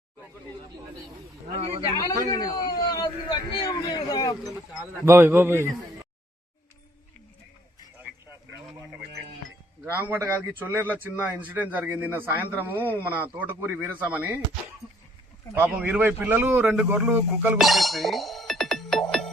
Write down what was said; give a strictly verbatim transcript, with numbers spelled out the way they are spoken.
బాబాయ్ బాబాయ్. గ్రామ పంట గారికి చొల్లేరులో చిన్న ఇన్సిడెంట్ జరిగింది నిన్న సాయంత్రము. మన తోటకూరి వీరస్వామని పాపం ఇరవై పిల్లలు, రెండు గొర్రెలు కుక్కలు కుట్టేసినాయి.